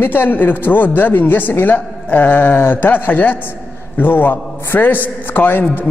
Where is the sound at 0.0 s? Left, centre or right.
Left.